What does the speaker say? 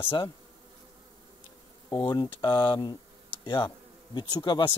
Und ja, mit Zuckerwasser.